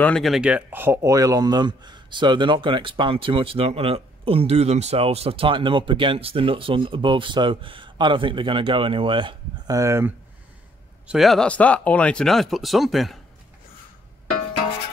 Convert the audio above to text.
They're only going to get hot oil on them, so they're not going to expand too much. They're not going to undo themselves. So I've tightened them up against the nuts on above, so I don't think they're going to go anywhere. So yeah, that's that. All I need to know is put the sump in.